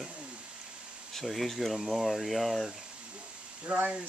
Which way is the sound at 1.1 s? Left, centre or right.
Centre.